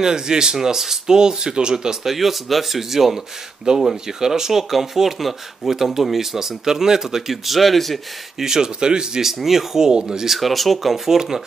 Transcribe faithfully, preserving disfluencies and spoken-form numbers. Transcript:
Здесь у нас стол, все тоже это остается, да, все сделано довольно-таки хорошо, комфортно. В этом доме есть у нас интернет, вот такие жалюзи. И еще раз повторюсь, здесь не холодно, здесь хорошо, комфортно.